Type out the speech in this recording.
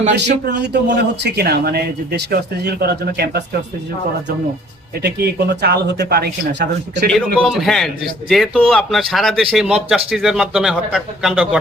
উদ্দেশ্য প্রণোদিত মনে হচ্ছে কিনা, মানে যে দেশকে অস্থিতিশীল করার জন্য, ক্যাম্পাসকে অস্থিতিশীল করার জন্য এটা কি কোনো চাল হতে পারে কিনা সাধারণ শিক্ষার্থী? এরকম হ্যাঁ, যেহেতু আপনার সারা দেশে মব জাস্টিসের মাধ্যমে হত্যাকাণ্ড।